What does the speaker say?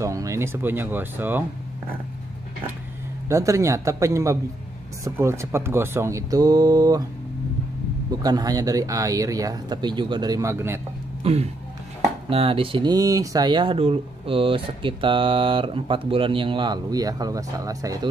Nah, ini spoolnya gosong. Dan ternyata penyebab spool cepat gosong itu bukan hanya dari air ya, tapi juga dari magnet. Nah, di sini saya dulu sekitar 4 bulan yang lalu ya, kalau nggak salah, saya itu